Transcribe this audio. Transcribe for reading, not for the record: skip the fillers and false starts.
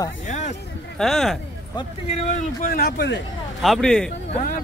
10, 20, 30, 40. அப்படி.